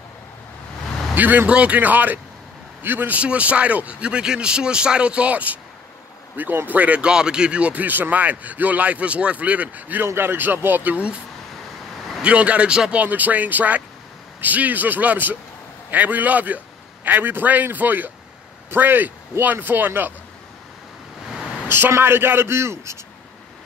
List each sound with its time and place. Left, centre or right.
1.1 s a man's voice: right
1.5 s a man's voice: right
1.8 s a man's voice: right
3.2 s a man's voice: right
7.1 s a man's voice: centre; by 10.0 s right
10.1 s a man's voice: right
12.2 s a man's voice: right
13.0 s a man's voice: right
21.6 s a man's voice: right